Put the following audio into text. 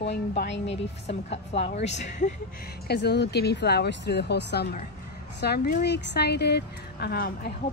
Going buying maybe some cut flowers because it'll give me flowers through the whole summer. So I'm really excited. I hope.